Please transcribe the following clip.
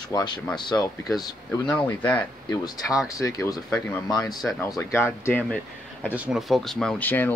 Squash it myself, because it was not only that, it was toxic, it was affecting my mindset, and I was like, God damn it, I just want to focus my own channel.